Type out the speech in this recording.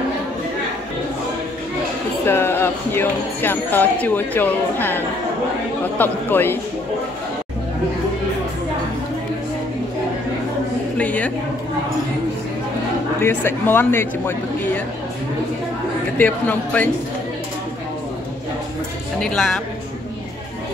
ពិសភ្ញៀវចាំតជួរចូលហាងតុអង្គុយឃ្លាលាសាច់មាន់លាយជាមួយបង្គាកាទៀវភ្នំពេញអានេះឡាប។